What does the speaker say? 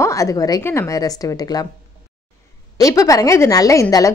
அதுக்கு வரைக்கும் நம்ம ரெஸ்ட் விட்டுக்கலாம். இப்போ பாருங்கள், இது நல்லா இந்த அளவுக்கு.